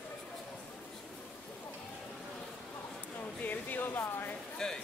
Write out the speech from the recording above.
Oh dear, is he alright? Yeah.